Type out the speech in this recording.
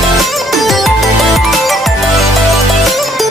(no speech)